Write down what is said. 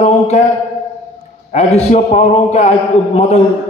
Ong khe, ADC o power ong khe, matlab.